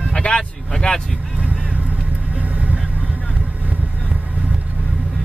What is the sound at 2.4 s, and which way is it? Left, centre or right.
Vehicle, right.